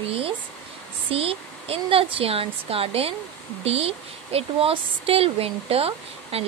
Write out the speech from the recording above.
Trees. C. In the giant's garden. D. It was still winter. And